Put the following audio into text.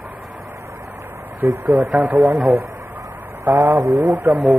จิตเกิดทางทวารหก ตาหูจมูก